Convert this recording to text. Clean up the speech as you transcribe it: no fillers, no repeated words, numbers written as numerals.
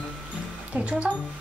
되게 충성?